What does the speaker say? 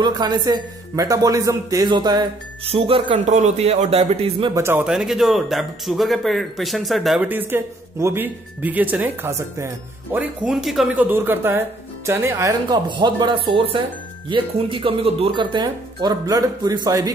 खाने से मेटाबॉलिज्म तेज होता है, शुगर कंट्रोल होती है और डायबिटीज में बचाव होता है। यानी कि जो शुगर के पेशेंट्स है डायबिटीज के, वो भी भीगे चने खा सकते हैं। और ये खून की कमी को दूर करता है। चने आयरन का बहुत बड़ा सोर्स है, ये खून की कमी को दूर करते हैं और ब्लड प्यूरिफाई भी।